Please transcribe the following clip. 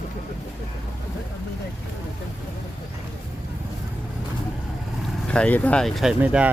ใครได้ใครไม่ได้